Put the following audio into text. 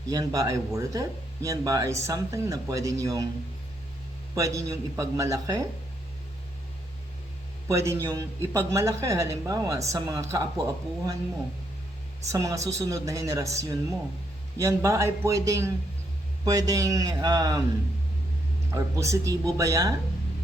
Yan ba ay worth it? Yan ba ay something na pwede niyong ipagmalaki? Pwede niyong ipagmalaki halimbawa sa mga kaapu-apuhan mo, sa mga susunod na henerasyon mo. Yan ba ay pwedeng or positibo ba yan?